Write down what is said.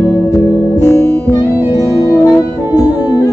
(no speech)